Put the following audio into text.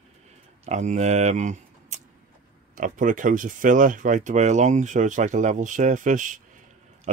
And I've put a coat of filler right the way along, so it's like a level surface. I